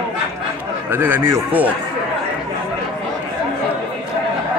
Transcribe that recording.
I think I need a fork.